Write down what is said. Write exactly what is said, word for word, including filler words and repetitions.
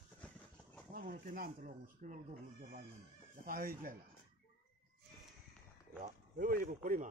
Ngam ke nam tolong sekilo dong dong lang. Dapat hai lela. Ya. Ewe ko korima.